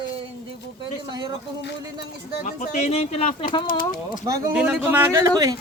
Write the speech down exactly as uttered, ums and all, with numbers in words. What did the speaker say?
Eh, hindi po pwede. Mahirap po humuli ng isda dyan sa Maputi na yung tilapia mo. Hindi nang Bagong huli pa po yun, gumagalaw eh.